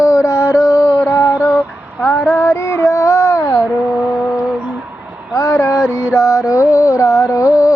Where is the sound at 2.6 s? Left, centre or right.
Left.